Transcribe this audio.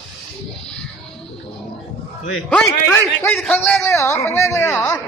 เฮ้ย เฮ้ยเฮ้ยเฮ้ยครั้งแรกเลยเหรอ ครั้งแรกเลยเหรอ?